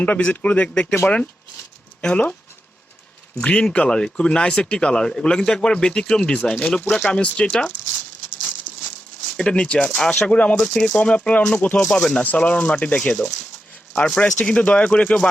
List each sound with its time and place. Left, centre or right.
0.0 s speech: left
3.4 s speech: centre
8.4 s a sound: left
10.2 s speech: centre
11.8 s speech: centre